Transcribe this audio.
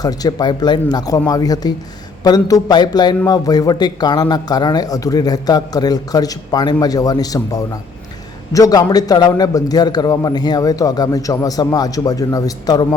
ખર્ચે પાઇપલાઇન નાખવામાં આવી હતી, પરંતુ પાઇપલાઇનમાં વહીવટી કાણાના કારણે અધૂરી રહેતા કરેલ ખર્ચ પાણીમાં જવાની સંભાવના. જો ગામડી તળાવને બંધિયાર કરવામાં નહીં આવે તો આગામી ચોમાસામાં આજુબાજુના વિસ્તારોમાં.